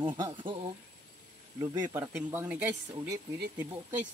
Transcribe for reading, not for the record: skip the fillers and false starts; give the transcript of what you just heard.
Nguha ko og lubi para timbang ni guys. Og di pwede tibuok guys.